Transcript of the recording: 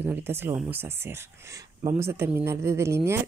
Ahorita se lo vamos a hacer. Vamos a terminar de delinear.